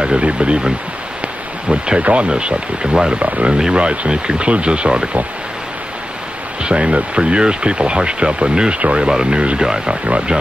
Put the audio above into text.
That he would take on this subject and write about it. And he writes, and he concludes this article saying that for years people hushed up a news story about a news guy, talking about John.